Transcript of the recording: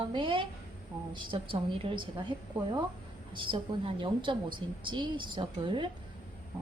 다음에 시접 정리를 제가 했고요. 시접은 한 0.5cm 시접을